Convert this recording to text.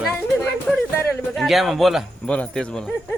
घ्या मग, बोला बोला, तेच बोला.